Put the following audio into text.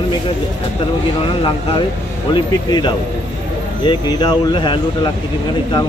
මේක ඇත්තටම කියනවා නම් ලංකාවේ ඔලිම්පික් ක්‍රීඩාව. ඒ ක්‍රීඩා උල්ල හැල්ලුවට ලක් කිරීම ගැන ඉතාම.